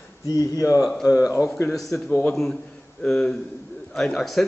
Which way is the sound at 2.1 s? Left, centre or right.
Left.